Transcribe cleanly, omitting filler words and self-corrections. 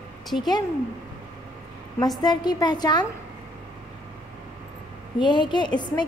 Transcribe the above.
ठीक है, मसदर की पहचान ये है कि इसमें।